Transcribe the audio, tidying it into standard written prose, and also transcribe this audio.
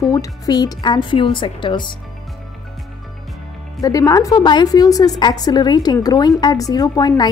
Food, feed and fuel sectors. The demand for biofuels is accelerating, growing at 0.9%